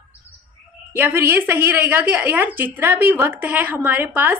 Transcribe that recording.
या फिर ये सही रहेगा कि यार जितना भी वक्त है हमारे पास।